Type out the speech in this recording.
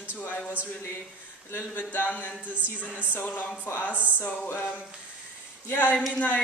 Too, I was really a little bit done, and the season is so long for us. So yeah, I mean, I